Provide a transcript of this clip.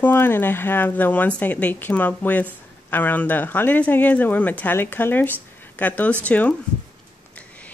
One, and I have the ones that they came up with around the holidays, I guess, that were metallic colors. Got those two.